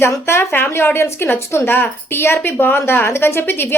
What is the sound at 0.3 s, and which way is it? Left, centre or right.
A woman's voice, left.